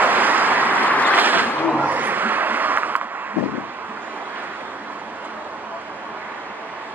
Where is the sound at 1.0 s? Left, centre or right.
Right.